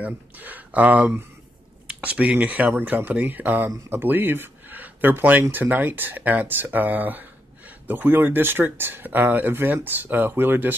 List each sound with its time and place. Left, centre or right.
0.0 s speech: right